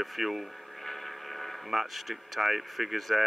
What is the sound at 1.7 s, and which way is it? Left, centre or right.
Speech, centre.